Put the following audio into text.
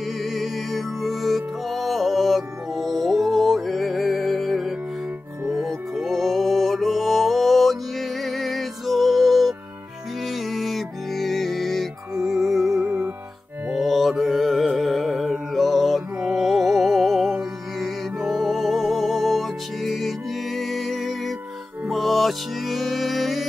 歌声、心にぞ響く。我らの命にまし。